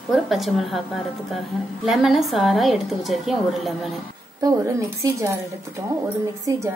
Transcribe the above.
ஒரு பச்சை மிளகாய் காரத்துக்காக. லெமனை சாராக எடுத்து வச்சிருக்கேன், ஒரு லெமனு. இப்போ ஒரு மிக்சி ஜார் எடுத்துட்டோம். ஒரு மிக்சி ஜார்.